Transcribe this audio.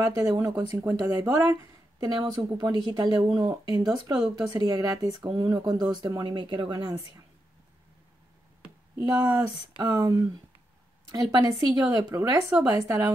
De 1,50 de Ibotta. Tenemos un cupón digital de 1 en 2 productos, sería gratis con 1,2 de Moneymaker o ganancia. El panecillo de Progreso va a estar a